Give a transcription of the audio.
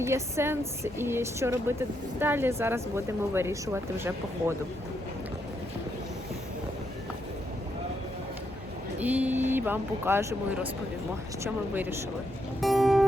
Є сенс і що робити далі, зараз будемо вирішувати вже по ходу. І вам покажемо і розповімо, що ми вирішили.